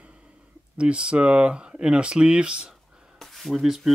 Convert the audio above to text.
These inner sleeves with these